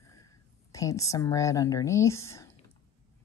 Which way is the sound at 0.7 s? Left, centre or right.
Centre.